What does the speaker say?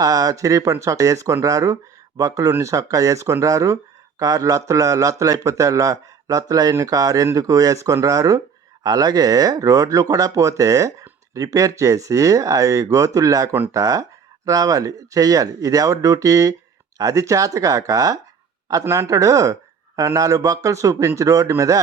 చిరిగిపోయిన చొక్కా వేసుకొని రారు, బొక్కలున్న చొక్కా వేసుకొని రారు, కారు లొత్తలైపోతే లొత్తలైన కారు ఎందుకు వేసుకొని రారు. అలాగే రోడ్లు కూడా పోతే రిపేర్ చేసి అవి గోతులు లేకుండా రావాలి, చెయ్యాలి. ఇది ఎవరి డ్యూటీ? అది చేతకాక అతను అంటాడు, నాలుగు బొక్కలు చూపించి రోడ్డు మీద.